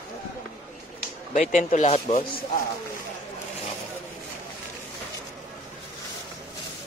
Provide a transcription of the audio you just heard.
By 10 to lahat, boss? Ah.